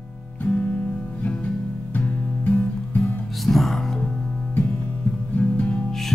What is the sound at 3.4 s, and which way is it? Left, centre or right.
Music, centre.